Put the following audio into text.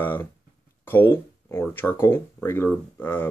coal or charcoal, regular